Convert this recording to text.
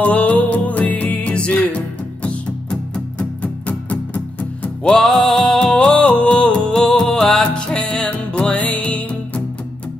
All these years. Whoa, I can't blame.